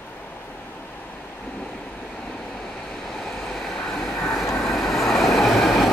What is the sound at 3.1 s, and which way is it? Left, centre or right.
Train, centre.